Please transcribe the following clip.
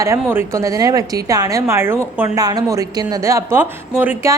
മരം മുറിക്കുന്നതിനെ പറ്റിയിട്ടാണ്. മഴ കൊണ്ടാണ് മുറിക്കുന്നത്. അപ്പോൾ മുറിക്കാൻ.